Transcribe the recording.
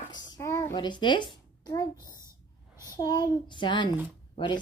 What is this? Sun. Sun. What is